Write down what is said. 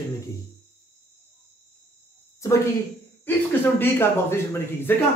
نه کیږي. څه به کیږي؟ هیڅ قسم decarboxylation باندې کیږي، ځکه.